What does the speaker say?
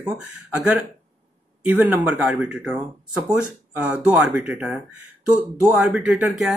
देखो, अगर even number का आर्बिट्रेटर हो, सपोज दो आर्बिट्रेटर हैं, तो दो आर्बिट्रेटर क्या है?